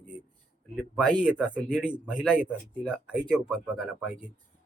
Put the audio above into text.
बाई येत असेल, लेडीज महिला येत असेल, तिला आईच्या रूपात बघायला पाहिजे.